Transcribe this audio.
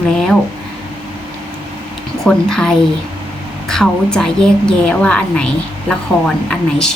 แล้ว คนไทย เขาจะแยกแยะว่าอันไหนละครอันไหน